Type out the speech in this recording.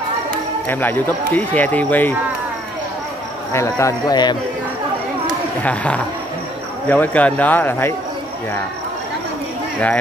Em là YouTube Chí Xe TV. Đây là tên của em. Vô cái kênh đó là thấy. Dạ. Dạ.